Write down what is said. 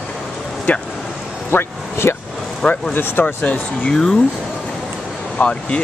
There. Right here. Right where the star says you are here.